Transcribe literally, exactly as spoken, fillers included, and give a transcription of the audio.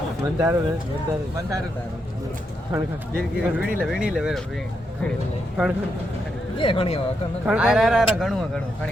મંધારો મંધારો. મંધારું તારું. ખણ ખણ. ગીર ગીર વીણી લે, વીણી લે, વેરો વીણી. ખણ ખણ. એ ઘણી. ખણ. આર આર આર ઘણું ઘણું.